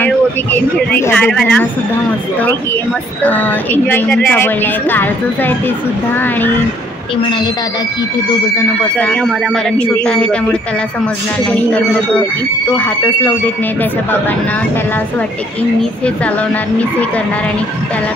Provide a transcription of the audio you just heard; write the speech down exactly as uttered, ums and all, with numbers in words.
वो भी गेम खेल रहे हैं या कार वाला. दोघांना सुद्धा मस्त देखिए, मस्त अ, एक गेम एंजॉय कर रहा है. आवडलाय, कारचंच आहे ते सुद्धा. आणि ते म्हणाले दादा की इथे दोघं जण बसा, कारण छोटा आहे त्यामुळे त्याला समजणार नाही. तर मग तो हातच लावू देत नाही त्याच्या बाबांना. त्याला असं वाटते की मीच हे चालवणार, मीच हे करणार आणि त्याला.